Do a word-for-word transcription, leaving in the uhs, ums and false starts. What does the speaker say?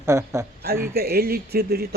아 그러니까 엘리트들이.